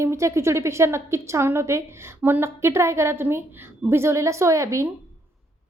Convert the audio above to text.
नेहमीच्या खिचडीपेक्षा नक्कीच छान होते, मग नक्की ट्राय करा तुम्ही भिजवलेला सोयाबीन.